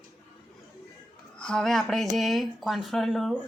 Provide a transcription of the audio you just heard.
હવે આપણે જે કોર્નફ્લોર.